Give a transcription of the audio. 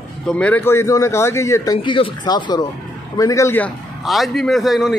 तो मेरे को इन्होंने कहा कि ये टंकी को साफ़ करो, तो मैं निकल गया। आज भी मेरे से इन्होंने।